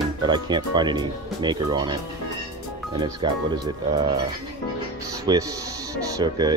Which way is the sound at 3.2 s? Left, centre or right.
Centre.